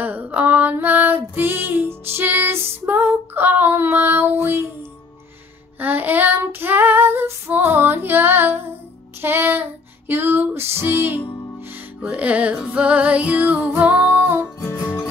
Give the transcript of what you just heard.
On my beaches, smoke on my weed. I am California, can you see? Wherever you roam.